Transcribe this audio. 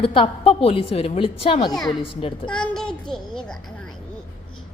അടുത്ത് അപ്പ പോലീസ് വരും, വിളിച്ചാൽ മതി പോലീസിന്റെ അടുത്ത്.